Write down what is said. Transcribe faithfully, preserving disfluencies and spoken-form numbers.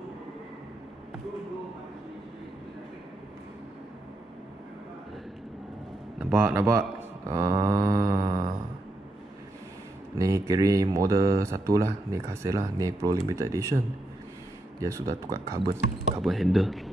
Nampak, nampak. Ah. Ni kira model satu lah. Ni kasih lah. Ni Pro Limited Edition. Dia sudah tukar carbon, carbon handle.